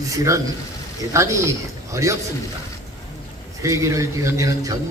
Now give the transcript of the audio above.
현실은 대단히 어렵습니다. 세계를 뒤흔드는 전.